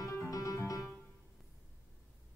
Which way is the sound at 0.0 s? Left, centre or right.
Left.